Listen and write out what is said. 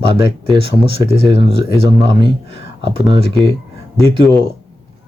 বা দেখতে সমস্যা হইতেছে, এই জন্য আমি আপনাদেরকে দ্বিতীয়।